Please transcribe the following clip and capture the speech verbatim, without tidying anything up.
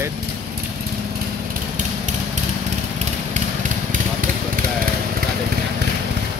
Tết. Đón Tết xuân về gia đình nhé.